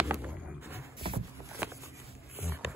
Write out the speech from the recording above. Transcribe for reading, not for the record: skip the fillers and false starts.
れはなんだ？なんか。